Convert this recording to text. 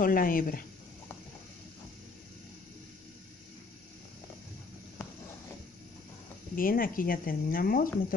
Sola hebra. Bien, aquí ya terminamos. Meto